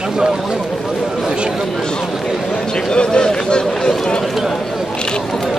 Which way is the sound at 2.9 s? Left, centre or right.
Left.